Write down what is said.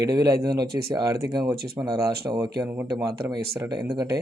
7,500 వచ్చేసి ఆర్థికంగా వచ్చేసి మన రాష్ట్రం ఓకే అనుకుంటే మాత్రమే ఇస్తారట. ఎందుకంటే.